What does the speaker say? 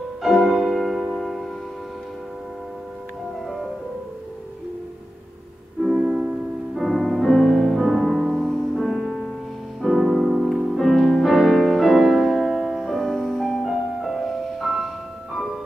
(no speech)